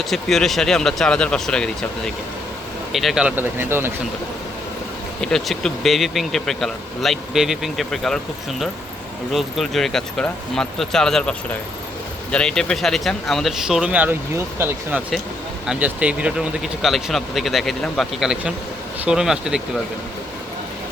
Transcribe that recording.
হচ্ছে পিওরের শাড়ি, আমরা 4500 টাকা দিচ্ছি আপনাদেরকে। এটার কালারটা দেখেন, এটা অনেক সুন্দর। এটা হচ্ছে একটু বেবি পিঙ্ক টাইপের colour, light baby pink টাইপের কালার, খুব সুন্দর, রোজ গোল্ড জোরে কাজ করা, মাত্র 4500 টাকা। যারা এই টাইপের শাড়ি চান, আমাদের শোরুমে আরও হিউজ কালেকশন আছে। আমি জাস্ট এই ভিডিওটার মধ্যে কিছু কালেকশন আপনাদেরকে দেখাই দিলাম, বাকি কালেকশন শোরুমে আসতে দেখতে পারবেন।